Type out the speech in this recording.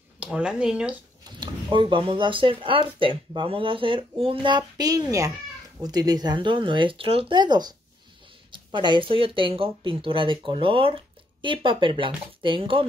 Hola niños, hoy vamos a hacer arte. Vamos a hacer una piña utilizando nuestros dedos. Para eso yo tengo pintura de color y papel blanco. Tengo